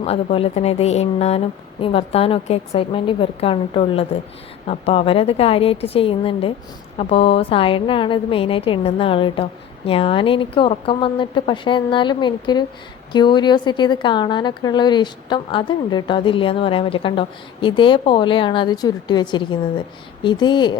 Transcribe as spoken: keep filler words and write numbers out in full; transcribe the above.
അതുപോലെ തന്നെ ഇത് എണ്ണാനും നിവർത്താനും ഒക്കെ എക്സൈറ്റ്മെൻറ്റ് ഇവർക്കാണ് കേട്ടോ ഉള്ളത്. അപ്പോൾ അവരത് കാര്യമായിട്ട് ചെയ്യുന്നുണ്ട്. അപ്പോൾ സായണ്ണാണ് ഇത് മെയിനായിട്ട് എണ്ണുന്ന ആൾ കേട്ടോ. ഞാൻ എനിക്ക് ഉറക്കം വന്നിട്ട്, പക്ഷേ എന്നാലും എനിക്കൊരു ക്യൂരിയോസിറ്റി, ഇത് കാണാനൊക്കെ ഉള്ള ഒരു ഇഷ്ടം അതുണ്ട് കേട്ടോ. അതില്ല എന്ന് പറയാൻ പറ്റില്ല. കണ്ടോ, ഇതേപോലെയാണ് അത് ചുരുട്ടി വെച്ചിരിക്കുന്നത്. ഇത്.